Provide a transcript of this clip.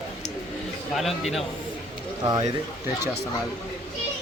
బాగా తినాము. ఇది టేస్ట్ చేస్తాను.